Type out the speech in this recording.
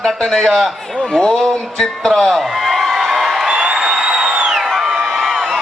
ನಟನೆಯ ಓಂ ಚಿತ್ರ.